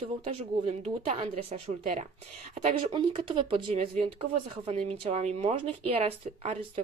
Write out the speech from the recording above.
To w ołtarzu głównym dłuta Andresa Schultera, a także unikatowe podziemia z wyjątkowo zachowanymi ciałami możnych i arystokratów.